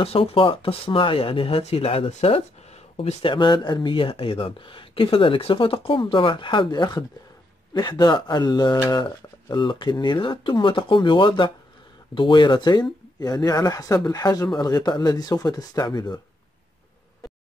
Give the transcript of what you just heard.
سوف تصنع يعني هذه العدسات وباستعمال المياه أيضا. كيف ذلك؟ سوف تقوم طبعا الحال بأخذ إحدى القنينات، ثم تقوم بوضع دويرتين يعني على حسب الحجم الغطاء الذي سوف تستعمله.